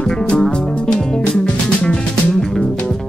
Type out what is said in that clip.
(no speech)